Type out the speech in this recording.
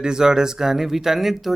Disorders కానీ వీటన్నిటితో.